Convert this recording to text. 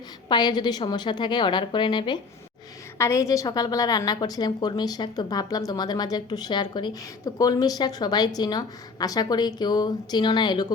পায়ের যদি সমস্যা থাকে অর্ডার করে নেবে। আর এই যে সকালবেলা রান্না করছিলাম কলমির শাক, তো ভাবলাম তোমাদের মাঝে একটু শেয়ার করি। তো কলমির শাক সবাই চিনো, আশা করি কেউ চিনো না এরকম।